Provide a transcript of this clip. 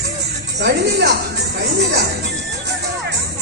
കഴിഞ്ഞില്ല, കഴിഞ്ഞില്ല.